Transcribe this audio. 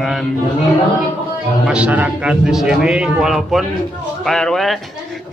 Masyarakat di sini, walaupun Pak RW.